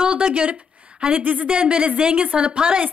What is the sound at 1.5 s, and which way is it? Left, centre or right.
A woman's voice, right.